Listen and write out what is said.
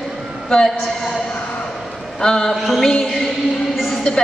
But for me, this is the best.